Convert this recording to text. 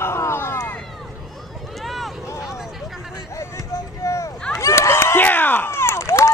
Yeah!